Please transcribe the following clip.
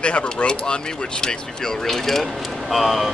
They have a rope on me, which makes me feel really good.